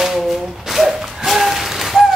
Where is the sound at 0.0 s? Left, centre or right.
Centre.